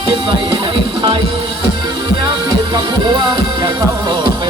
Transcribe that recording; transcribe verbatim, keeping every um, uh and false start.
คิดไว้ในใจ ยามผิดกับผัวอย่าเข้าไป